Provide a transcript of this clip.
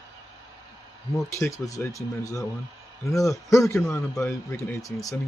More kicks, which 18 managed that one. And another Hurricanrana by freaking 18, sending